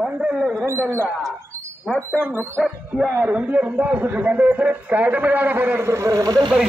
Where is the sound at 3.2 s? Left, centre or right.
Centre.